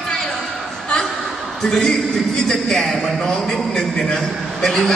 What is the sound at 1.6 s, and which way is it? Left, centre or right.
A man's voice, centre.